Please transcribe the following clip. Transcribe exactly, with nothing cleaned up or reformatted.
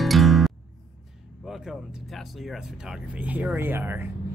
Welcome to Tassel Earth Photography. Here we are.